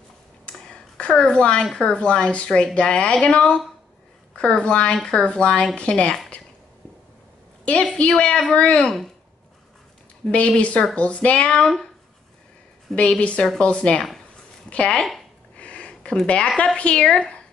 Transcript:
Curve line, curve line, straight diagonal. Curve line, curve line, connect. If you have room, baby circles down, baby circles down. Okay? Come back up here.